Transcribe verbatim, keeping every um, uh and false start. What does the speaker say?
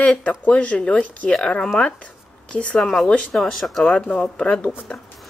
Такой же легкий аромат кисломолочного шоколадного продукта.